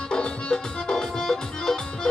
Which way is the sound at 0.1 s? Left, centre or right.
Centre.